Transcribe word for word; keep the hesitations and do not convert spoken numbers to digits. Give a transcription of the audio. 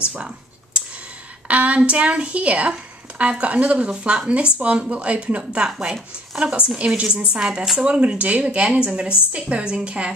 As well. And down here I've got another little flap, and this one will open up that way, and I've got some images inside there. So what I'm gonna do again is I'm gonna stick those in carefully.